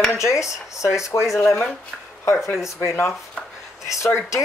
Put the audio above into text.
Lemon juice, so squeeze a lemon. Hopefully this will be enough. They're so deep.